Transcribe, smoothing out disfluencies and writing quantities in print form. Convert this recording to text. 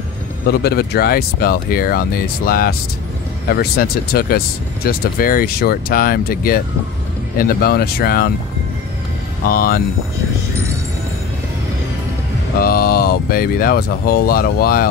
A little bit of a dry spell here on these last, ever since it took us just a very short time to get in the bonus round on, oh baby, that was a whole lot of wild.